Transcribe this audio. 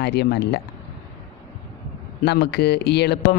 കാര്യമല്ല. നമുക്ക് എളുപ്പം.